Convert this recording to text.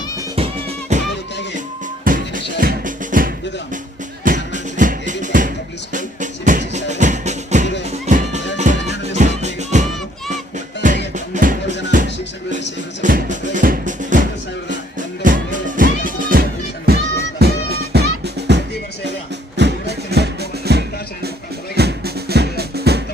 ಅದೇ ರೀತಿಯಾಗಿ ಮುಂದಿನ ಶಾಲೆ ಇದು ಸನ್ಮಾನ್ಯ Shri AB Patil public school, CBSE ಶಾಲೆ. ಇದು 2012ರಲ್ಲಿ ಸ್ಥಾಪನೆಯಾಗಿರ್ತಕ್ಕಂಥದ್ದು. ಒಟ್ಟಾರೆಯಾಗಿ 93 ಜನ ಶಿಕ್ಷಕರಲ್ಲಿ ಸೇವೆ ಸಲ್ಲಿಸುವ 2093 ಭವಿಷ್ಯವನ್ನು ರೂಪಿಸುವ ಮುಖಾಂತರ ಪ್ರತಿ ವರ್ಷ ಇದು 100ಕ್ಕಿಂತ ಫಲಿತಾಂಶದ ಮುಖಾಂತರವಾಗಿ.